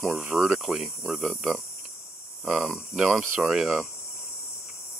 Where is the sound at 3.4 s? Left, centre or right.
Centre.